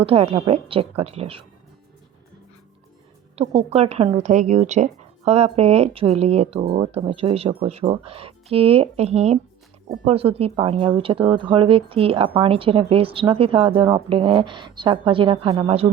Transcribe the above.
થાય એટલે આપણે ચેક કરી લઈશું. તો કુકર ઠંડુ થઈ ગયું છે. હવે આપણે જોઈ લઈએ તો તમે જોઈ શકો છો કે અહીં ઉપર સુધી પાણી આવ્યું છે. તો હળવેકથી આ પાણી છે ને વેસ્ટ નથી થવા દેવાનું, આપણે શાકભાજીના ખાનામાં જ.